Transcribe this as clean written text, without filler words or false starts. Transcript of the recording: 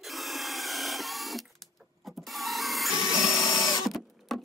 (no speech)